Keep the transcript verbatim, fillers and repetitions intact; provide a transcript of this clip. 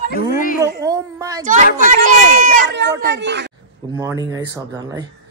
ढुङ्ग्रो। Oh my God. Good morning है सबजनालाई।